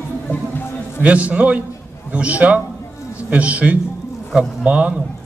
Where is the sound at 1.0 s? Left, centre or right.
Right.